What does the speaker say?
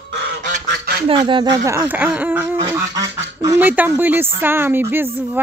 Да. Мы там были сами, без вас.